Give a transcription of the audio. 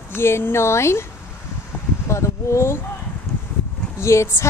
Year 9 by the wall. Year 10.